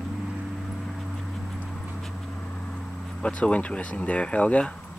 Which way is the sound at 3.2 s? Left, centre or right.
Centre.